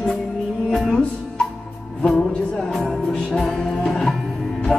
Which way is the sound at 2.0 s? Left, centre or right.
Left.